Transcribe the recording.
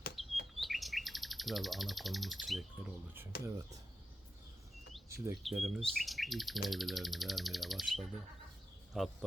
Biraz ana konumuz çilekler oldu çünkü. Evet. Çileklerimiz ilk meyvelerini vermeye başladı. Hatta